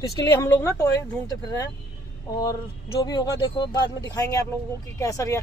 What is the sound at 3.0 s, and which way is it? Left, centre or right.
Speech, centre.